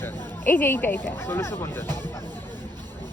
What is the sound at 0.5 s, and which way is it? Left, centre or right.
Speech, centre.